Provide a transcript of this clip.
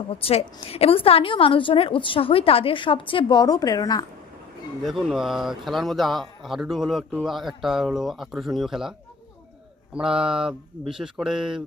হচ্ছে এবং স্থানীয় মানুষজনের উৎসাহই তাদের সবচেয়ে বড় প্রেরণা। দেখুন, খেলার মধ্যে হাডুডু হলো একটা হলো আকর্ষণীয় খেলা। আমরা বিশেষ করে।